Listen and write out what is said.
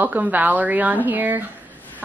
Welcome Valerie on here.